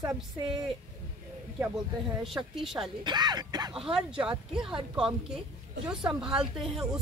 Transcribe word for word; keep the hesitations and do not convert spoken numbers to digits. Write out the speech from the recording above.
सबसे क्या बोलते हैं शक्तिशाली, हर जात के हर कौम के जो संभालते हैं उस।